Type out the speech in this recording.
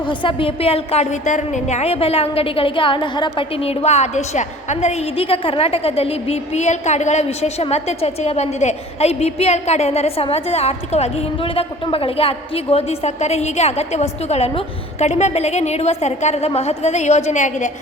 ಹೊಸ BPL card ವಿತರಣೆ, ನ್ಯಾಯಬೆಲೆ ಅಂಗಡಿಗಳಿಗೆ ಅನರ್ಹ ಪಟ್ಟಿ ನೀಡುವ ಆದೇಶ. ಅಂದರೆ ಇದೀಗ ಕರ್ನಾಟಕದಲ್ಲಿ ಬಿಪಿಎಲ್ ಕಾರ್ಡ್ಗಳ ವಿಶೇಷ ಮತ್ತೆ ಚರ್ಚೆಗೆ ಬಂದಿದೆ. ಈ ಬಿಪಿಎಲ್ ಕಾರ್ಡ್ ಎಂದರೆ ಸಮಾಜದ ಆರ್ಥಿಕವಾಗಿ ಹಿಂದುಳಿದ ಕುಟುಂಬಗಳಿಗೆ ಅಕ್ಕಿ, ಗೋಧಿ, ಸಕ್ಕರೆ ಹೀಗೆ ಅಗತ್ಯ ವಸ್ತುಗಳನ್ನು ಕಡಿಮೆ ಬೆಲೆಗೆ ನೀಡುವ ಸರ್ಕಾರದ ಮಹತ್ವದ ಯೋಜನೆಯಾಗಿದೆ.